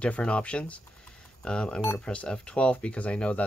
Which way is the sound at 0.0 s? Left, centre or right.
Centre.